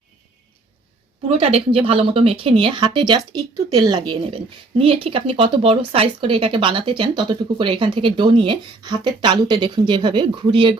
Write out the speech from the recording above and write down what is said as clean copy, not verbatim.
পুরোটা দেখুন যে ভালো মতো মেখে নিয়ে হাতে জাস্ট একটু তেল লাগিয়ে নেবেন। নিয়ে ঠিক আপনি কত বড় সাইজ করে এটাকে বানাতে চান ততটুকু করে এখান থেকে ডো নিয়ে হাতের তালুতে দেখুন যেভাবে ঘুরিয়ে।